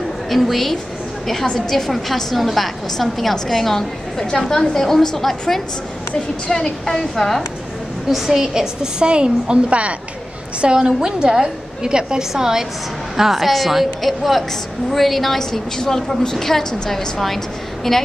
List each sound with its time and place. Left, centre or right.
0.3 s a woman's voice: centre
6.5 s a woman's voice: centre
8.1 s a woman's voice: centre
9.0 s a woman's voice: right
10.6 s a woman's voice: right
13.2 s a woman's voice: centre